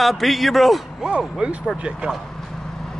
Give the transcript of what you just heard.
I beat you, bro. Whoa, who's project car?